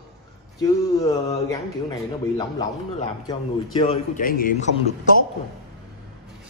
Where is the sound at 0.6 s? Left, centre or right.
Centre.